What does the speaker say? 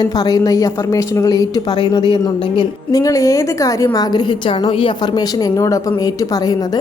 പറയുന്ന ഈ അഫർമേഷനുകൾ ഏറ്റു പറയുന്നത് എന്നുണ്ടെങ്കിൽ, നിങ്ങൾ ഏത് കാര്യം ആഗ്രഹിച്ചാണോ ഈ അഫർമേഷൻ എന്നോടൊപ്പം ഏറ്റു പറയുന്നത്,